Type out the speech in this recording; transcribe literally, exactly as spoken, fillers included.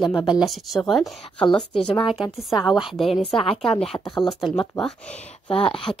لما بلشت شغل. خلصت يا جماعة كانت الساعة واحدة، يعني ساعة كاملة حتى خلصت المطبخ. فحكيت.